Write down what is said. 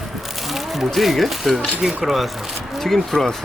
뭐지 이게? 그 튀김 크로아상. 튀김 크로아상.